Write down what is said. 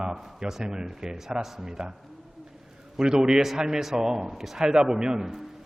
여생을 이렇게 살았습니다. 우리도 우리의 삶에서 이렇게 살다 보면